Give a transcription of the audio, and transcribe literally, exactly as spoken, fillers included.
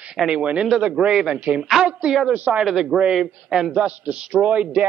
And he went into the grave and came out the other side of the grave and thus destroyed death.